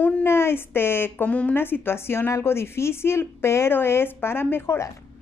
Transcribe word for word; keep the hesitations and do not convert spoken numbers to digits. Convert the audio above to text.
Una, este, como una situación algo difícil, pero es para mejorar.